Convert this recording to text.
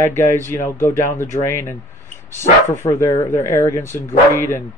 Guys, you know, go down the drain and suffer for their arrogance and greed and